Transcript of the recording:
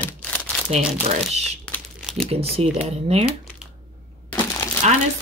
Fan brush. You can see that in there. Honestly,